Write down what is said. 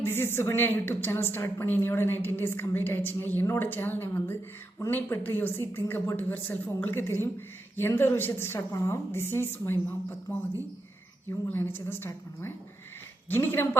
This is Sukanya YouTube channel start பண்ணி என்னோட 19 days complete ஆயிடுச்சுங்க. என்னோட சேனல் நேம் வந்து உன்னை பற்றி யோசி, think about your self. உங்களுக்கு தெரியும், எந்த ஒரு விஷயத்தை ஸ்டார்ட் பண்ணாலும் this is my mom Padmavathi, இவங்களை நினச்சி தான் ஸ்டார்ட் பண்ணுவேன். இன்றைக்கி நம்ம